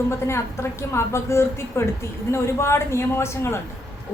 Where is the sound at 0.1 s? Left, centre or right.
Left.